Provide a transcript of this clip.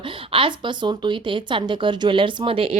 आजपासून तू इथे चांदेकर ज्वेलर्समध्ये.